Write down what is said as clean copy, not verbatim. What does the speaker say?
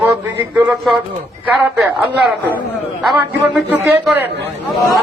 রিজিক দৌলত সব কার হাতে? আল্লাহর হাতে। আমার জীবন মৃত্যু কে করেন?